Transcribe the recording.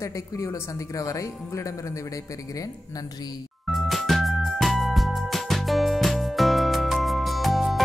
Tech வீடியோவில் சந்திக்கிற வரை உங்களிடமிருந்து விடைபெறுகிறேன். நன்றி.